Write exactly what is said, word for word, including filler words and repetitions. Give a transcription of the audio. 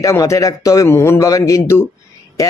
এটা মাথায় রাখতে হবে, মোহনবাগান কিন্তু।